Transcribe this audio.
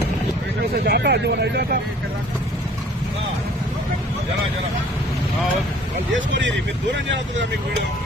వాళ్ళు చేసుకోరు, మీరు దూరం చేయాలి మీకు వీడియో.